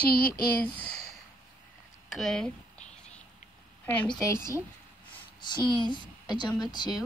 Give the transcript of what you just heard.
She is good. Her name is Daisy. She's a jumbo too.